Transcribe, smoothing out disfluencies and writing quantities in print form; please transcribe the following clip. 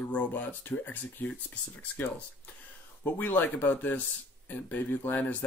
Robots to execute specific skills. What we like about this in Bayview Glen is